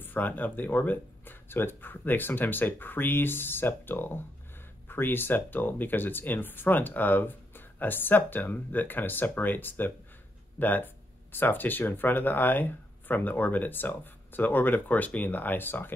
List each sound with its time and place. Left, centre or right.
0.0 s speech: left